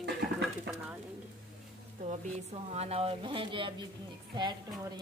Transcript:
रोटी बना लेंगे। तो अभी सुहाना और मैं जो अभी एक्साइटेड हो रही।